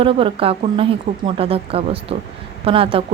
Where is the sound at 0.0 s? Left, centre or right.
Right.